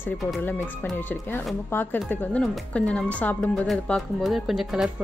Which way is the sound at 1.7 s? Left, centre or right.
Left.